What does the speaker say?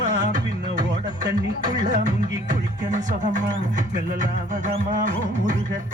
பின்ன ஓட தண்ணிக்குள்ள முங்கி குளிக்கணும் சுகமா, மெல்ல லாவகமா முதுக.